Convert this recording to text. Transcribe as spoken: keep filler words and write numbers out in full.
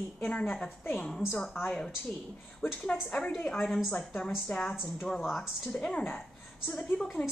Internet of Things, or I O T, which connects everyday items like thermostats and door locks to the internet so that people can